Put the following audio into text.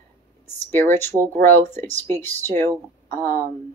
Spiritual growth, it speaks to.